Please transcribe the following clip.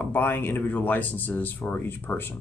Buying individual licenses for each person.